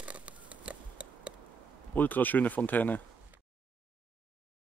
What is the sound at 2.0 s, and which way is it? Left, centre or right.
Speech, left.